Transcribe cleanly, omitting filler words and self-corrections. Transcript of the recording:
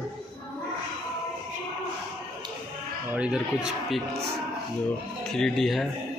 और इधर कुछ पिक्स जो 3D है।